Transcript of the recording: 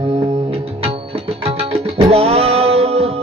Ram.